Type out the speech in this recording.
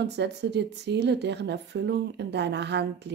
Und setze dir Ziele, deren Erfüllung in deiner Hand liegt.